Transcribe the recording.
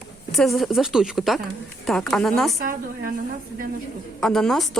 Це за штучку, так? Так, ананас. Авокадо і ананас іде на штуку. Ананас.